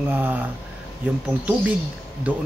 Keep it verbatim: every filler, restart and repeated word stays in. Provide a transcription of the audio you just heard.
uh, yung pong tubig doon.